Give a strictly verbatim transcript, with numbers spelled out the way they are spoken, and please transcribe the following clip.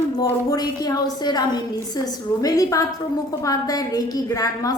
বর্গ রেকি হাউসের আমি মিসেস রুমেলি পাত্র মুখোপাধ্যায়, রেকি গ্র্যান্ডমাস্টার।